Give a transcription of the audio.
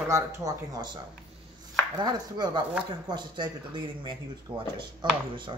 A lot of talking also. And I had a thrill about walking across the stage with the leading man. He was gorgeous. Oh, he was so